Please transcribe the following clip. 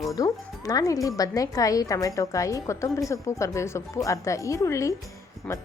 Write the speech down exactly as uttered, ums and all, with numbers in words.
ನಾನಿಲ್ಲಿ ಬದನೆಕಾಯಿ, ಟೊಮೆಟೊ ಕಾಯಿ, ಕೊತ್ತಂಬರಿ ಸೊಪ್ಪು, ಕರಿಬೇವು ಸೊಪ್ಪು, ಅರ್ಧ ಈರುಳ್ಳಿ ಮತ್ತು.